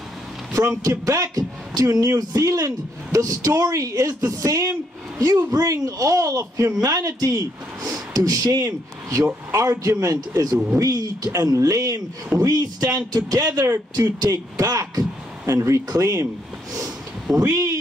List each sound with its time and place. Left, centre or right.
0.6 s speech: right
17.4 s speech: right